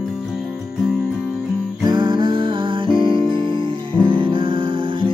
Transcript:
(no speech)